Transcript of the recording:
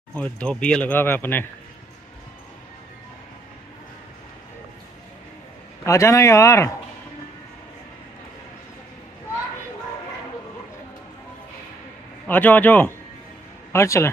और धोबी लगा हुआ है अपने। आ जाना यार, आ जाओ आ जाओ, आज चलें।